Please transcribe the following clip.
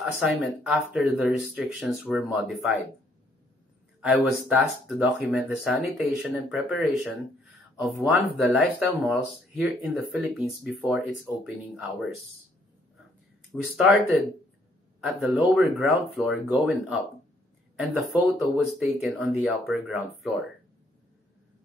Assignment after the restrictions were modified. I was tasked to document the sanitation and preparation of one of the lifestyle malls here in the Philippines before its opening hours. We started at the lower ground floor going up, and the photo was taken on the upper ground floor.